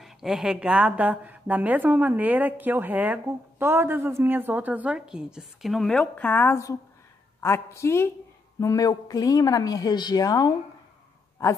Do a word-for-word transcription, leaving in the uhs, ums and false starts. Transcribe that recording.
É regada da mesma maneira que eu rego todas as minhas outras orquídeas, que no meu caso, aqui no meu clima, na minha região, as